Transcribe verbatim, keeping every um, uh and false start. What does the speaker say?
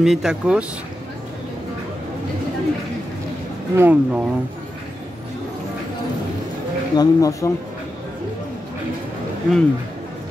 Mes tacos. Oh non. Regardez-moi ça. Mmh.